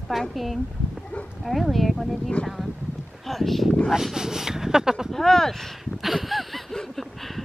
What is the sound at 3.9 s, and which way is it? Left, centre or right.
Speech, centre.